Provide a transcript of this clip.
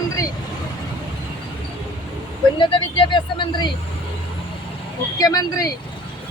മന്ത്രി, ഉന്നത വിദ്യാഭ്യാസ മന്ത്രി, മുഖ്യമന്ത്രി.